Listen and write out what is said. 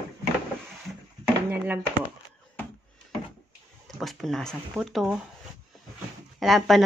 Ganyan lang po. Tapos punasan po to. Kailangan pa.